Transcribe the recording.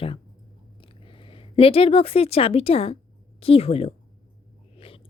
Letter বক্সের চাবিটা কি হলো?